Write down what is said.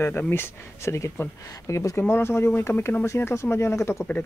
Ada miss sedikit pun. Bagi bosku yang mau langsung aja hubungi kami ke nomor sini atau langsung aja ke Tokopedia.